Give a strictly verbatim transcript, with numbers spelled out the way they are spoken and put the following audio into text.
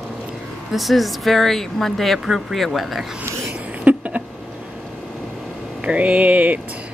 This is very Monday appropriate weather. Great.